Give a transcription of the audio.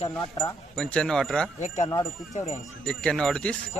9518. 9518. 913884. 9138.